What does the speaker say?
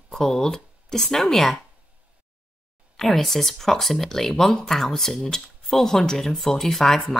called dysnomia. Eris is approximately 1,445